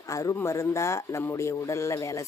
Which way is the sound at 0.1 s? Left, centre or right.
Left.